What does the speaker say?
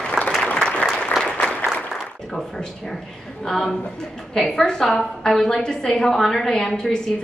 To go first here. Okay, first off, I would like to say how honored I am to receive